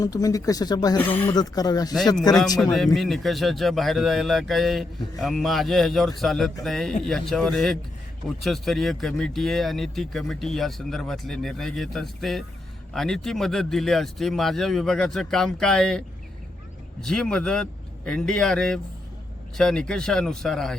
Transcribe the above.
तुम्ही निकषाच्या बाहेर जाऊन मदत करावी अशी नाही, मुळामध्ये शेतकऱ्यांची मागणी. मी निकषाच्या बाहेर जायला काही माझ्या ह्याच्यावर चालत नाही. याच्यावर एक उच्चस्तरीय कमिटी आहे आणि ती कमिटी या संदर्भातले निर्णय घेत असते आणि ती मदत दिली असते. माझ्या विभागाचं काम काय आहे? जी मदत NDRFच्या निकषानुसार आहे.